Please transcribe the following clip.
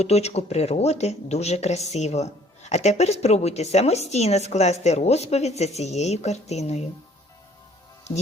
Куточку природи дуже красиво. А тепер спробуйте самостійно скласти розповідь за цією картиною.